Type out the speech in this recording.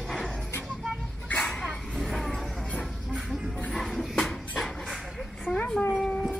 Summer!